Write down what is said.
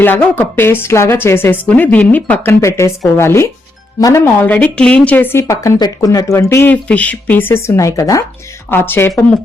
ఇలాగా ఒక పేస్ట్ లాగా చేసేసుకుని దీన్ని పక్కన పెట్టేసుకోవాలి. మనం ఆల్రెడీ క్లీన్ చేసి పక్కన పెట్టుకున్నటువంటి ఫిష్ పీసెస్ ఉన్నాయి కదా, ఆ చేప.